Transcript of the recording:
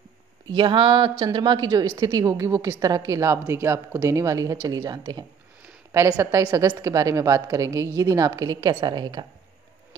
यहाँ चंद्रमा की जो स्थिति होगी वो किस तरह के लाभ देगी आपको देने वाली है, चलिए जानते हैं। पहले 27 अगस्त के बारे में बात करेंगे, ये दिन आपके लिए कैसा रहेगा।